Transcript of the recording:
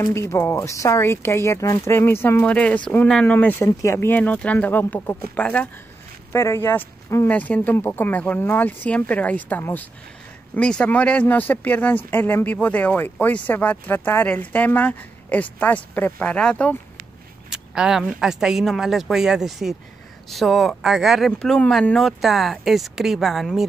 En vivo. Sorry que ayer no entré, mis amores. Una no me sentía bien, otra andaba un poco ocupada, pero ya me siento un poco mejor. No al 100, pero ahí estamos. Mis amores, no se pierdan el en vivo de hoy. Hoy se va a tratar el tema ¿Estás preparado? Hasta ahí nomás les voy a decir. So, agarren pluma, nota, escriban. Miren.